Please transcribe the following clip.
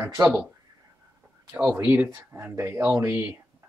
In trouble. They overheated and they only